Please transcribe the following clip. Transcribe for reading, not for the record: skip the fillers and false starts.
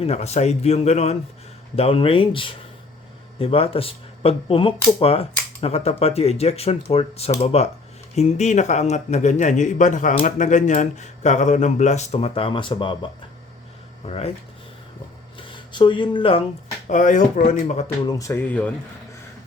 Naka side view yung ganon, downrange, 'di ba? Tapos pag pumukpok ka, nakatapat yung ejection port sa baba. Hindi nakaangat na ganyan. Yung iba nakaangat na ganyan, kakaroon ng blast, tumatama sa baba. Alright? So yun lang. I hope, Ronnie, makatulong sa iyo yon.